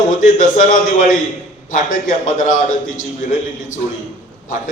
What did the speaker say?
होते दसरा दिवाळी, फाटक्या पदराआड तिची विरलेली चोळी.